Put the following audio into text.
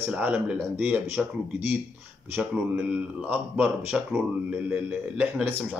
العالم للأندية بشكله الجديد، بشكله الأكبر، بشكله اللي إحنا لسه مش.